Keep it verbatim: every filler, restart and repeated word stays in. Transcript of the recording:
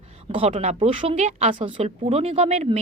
ঘটনা প্রসঙ্গে আসানসোল পুর নিগমের।